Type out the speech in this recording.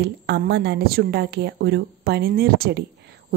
അമ്മ നനച്ചുണ്ടാക്കിയ ഒരു പനിനീർ ചെടി.